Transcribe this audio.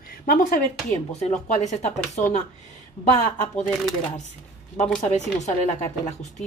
Vamos a ver tiempos en los cuales esta persona va a poder liberarse. Vamos a ver si nos sale la carta de la justicia.